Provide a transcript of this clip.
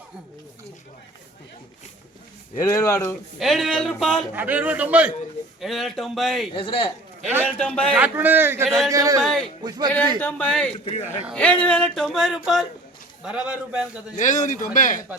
7,000 వాడు. 7,000 రూపాయలు. 790. 7,090. 7,090. 7,090. 7,090. 7,090 రూపాయలు. బరాబర్ రూపాయలు కదా. లేదు, నీ 90.